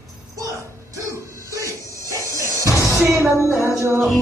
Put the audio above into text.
다시 만나죠.